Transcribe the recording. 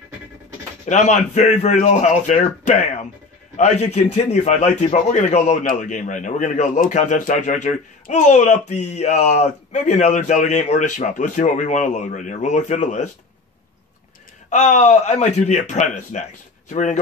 And I'm on very, very low health there. Bam! I could continue if I'd like to, but we're going to go load another game right now. We're going to go low content start directory. We'll load up the, maybe another Zelda game or the shmup. Let's see what we want to load right here. We'll look through the list. I might do The Apprentice next. So we're going to